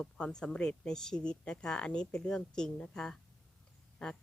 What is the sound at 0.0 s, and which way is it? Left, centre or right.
A woman's voice, centre.